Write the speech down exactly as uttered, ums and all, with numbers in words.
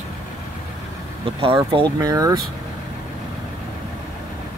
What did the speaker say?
The power fold mirrors.